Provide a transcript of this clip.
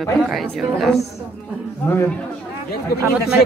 Пока идет, да. Номер. А вот.